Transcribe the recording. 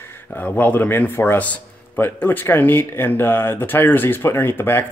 Welded them in for us. But it looks kind of neat, and the tires he's putting underneath the back.